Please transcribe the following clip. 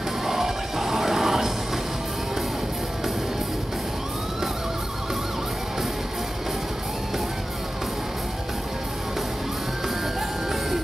Holy for us.